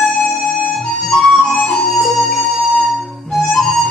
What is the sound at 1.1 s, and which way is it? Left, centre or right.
Flute, centre.